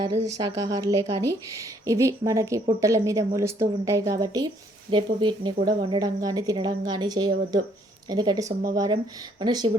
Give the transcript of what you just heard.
శాకాహారులే కానీ ఇవి మనకి పుట్టల మీద మొలుస్తూ ఉంటాయి కాబట్టి రేపు వీటిని కూడా వండడం కానీ తినడం కానీ చేయవద్దు. ఎందుకంటే సోమవారం మన శివుడు.